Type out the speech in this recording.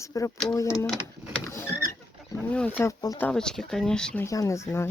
Пропоїмо. Ну, це в Полтавочці, звісно, я не знаю.